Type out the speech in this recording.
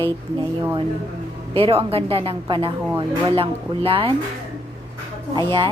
Ngayon. Pero ang ganda ng panahon, walang ulan. Ayan.